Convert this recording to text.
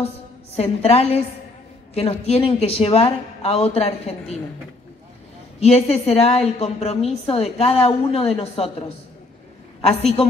Centrales que nos tienen que llevar a otra Argentina. Y ese será el compromiso de cada uno de nosotros. Así como